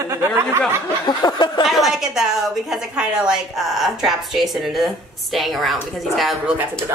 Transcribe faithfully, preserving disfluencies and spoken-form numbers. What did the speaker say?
There you go. I like it though because it kind of like uh, traps Jason into staying around because he's got to look after the dog.